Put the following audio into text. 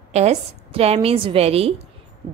S. Très means very.